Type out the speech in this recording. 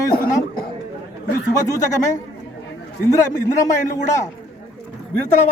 ఇస్తున్నాం. ఇది శుభ సూచకమే. ఇందిరమ్మ ఇండ్లు కూడా విడతల.